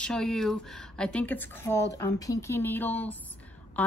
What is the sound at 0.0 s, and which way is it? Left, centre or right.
A woman's voice, centre.